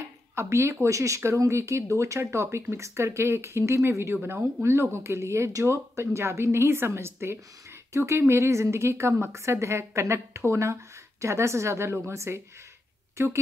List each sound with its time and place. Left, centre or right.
0.4 s speech: right
4.2 s speech: right
4.6 s speech: right